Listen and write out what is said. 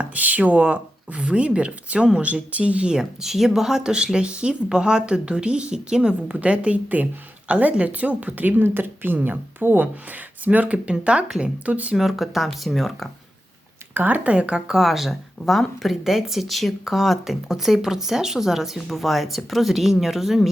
Що вибір в цьому житті є, що є багато шляхів, багато доріг, якими ви будете йти. Але для цього потрібно терпіння. По сімерки Пентаклі, тут сімерка, там сімерка. Карта, яка каже, вам прийдеться чекати. Оцей процес, що зараз відбувається, прозріння, розуміння.